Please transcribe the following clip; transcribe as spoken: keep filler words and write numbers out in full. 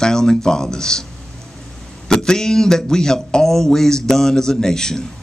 Founding Fathers. The thing that we have always done as a nation.